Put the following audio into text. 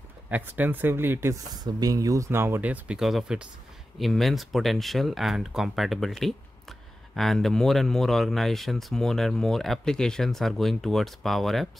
Extensively it is being used nowadays because of its immense potential and compatibility, and more and more organizations, more and more applications are going towards PowerApps.